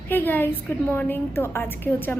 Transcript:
Hey guys, good morning. তো আজকে হচ্ছে